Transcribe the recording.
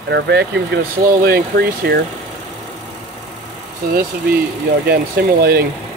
And our vacuum is going to slowly increase here. So this would be, again, simulating